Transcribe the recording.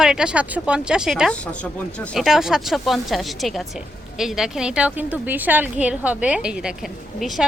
এটা 750, এটা 750, এটাও 750, ঠিক আছে। এই যে দেখেন, এটাও কিন্তু বিশাল ঘের হবে। এই যে দেখেন, বিশাল।